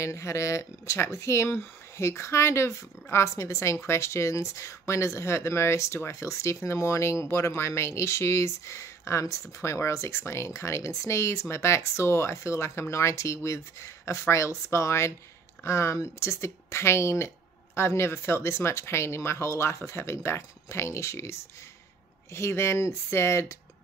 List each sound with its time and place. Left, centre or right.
0.0 s speech: left